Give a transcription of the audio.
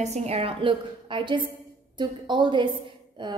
Messing around. Look, I just took all this.